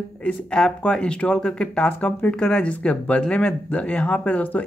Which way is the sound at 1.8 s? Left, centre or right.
Left.